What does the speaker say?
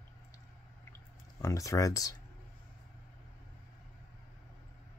On the threads.